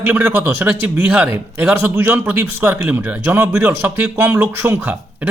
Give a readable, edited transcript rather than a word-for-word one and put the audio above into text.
Kilometre কত? সেটা হচ্ছে বিহারে 1102 জন প্রতি স্কোয়ার কিলোমিটার। জনবিরল, সবথেকে কম লোক সংখ্যা, এটা।